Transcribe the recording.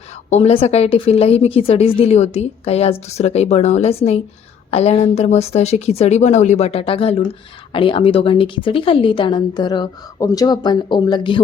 ओमला सकाळी टिफिनलाही मी खिचडीच दिली होती, काही आज दुसरं काही बनवलंच नाही. आल्यानंतर मस्त अशी खिचडी बनवली बटाटा घालून आणि आम्ही दोघांनी खिचडी खाल्ली. त्यानंतर ओमच्या पप्पां ओमला घेऊन.